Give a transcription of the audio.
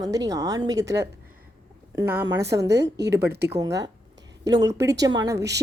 வந்து நீங்கள் ஆன்மீகத்தில் நான் மனசை வந்து ஈடுபடுத்திக்கோங்க. இல்லை உங்களுக்கு பிடிச்சமான விஷயம்.